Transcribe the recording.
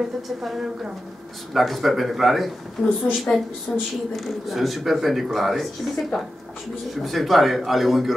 Tot paralelogramul. Dacă sunt perpendiculare? Nu, sunt și perpendiculare. Sunt și perpendiculare. Și bisectoare. Și bisectoare ale unghiurilor.